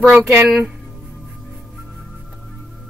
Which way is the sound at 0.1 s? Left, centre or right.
Right.